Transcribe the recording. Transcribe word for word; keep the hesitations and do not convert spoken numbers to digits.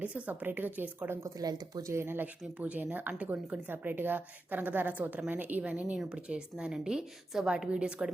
So సపరేట్గా చేసుకోవడం కోసం లలిత పూజ అయినా, లక్ష్మీ పూజ అయినా, అంటే కొన్ని కొన్ని సపరేట్గా కనకధార స్తోత్రమైన ఇవన్నీ నేను ఇప్పుడు చేస్తున్నానండి. సో వాటి వీడియోస్ కూడా.